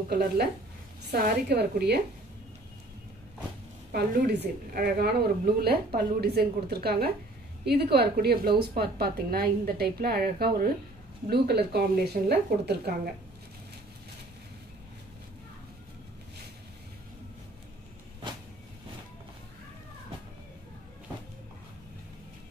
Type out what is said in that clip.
கலரில் சாரிக்கு வரக்கூடிய பல்லு டிசைன் அழகான ஒரு ப்ளூவில் பல்லு டிசைன் கொடுத்துருக்காங்க. இதுக்கு வரக்கூடிய ப்ளவுஸ் பார்ட் பார்த்தீங்கன்னா இந்த டைப்பில் அழகாக ஒரு ப்ளூ கலர் காம்பினேஷனில் கொடுத்துருக்காங்க.